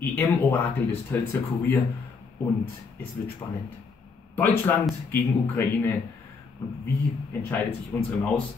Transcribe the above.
EM-Orakel des Tölzer Kurier und es wird spannend. Deutschland gegen Ukraine. Und wie entscheidet sich unsere Maus?